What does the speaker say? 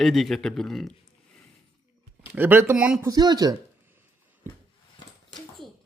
এইদিকে একটা বেলুন। এবারে তো মন খুশি হয়েছে।